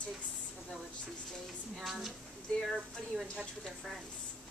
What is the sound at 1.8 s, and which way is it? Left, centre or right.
Speech, centre.